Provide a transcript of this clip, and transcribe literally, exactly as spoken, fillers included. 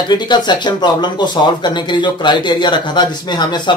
Critical section problem को solve करने के लिए जो क्राइटेरिया रखा था, जिसमें हमने सब।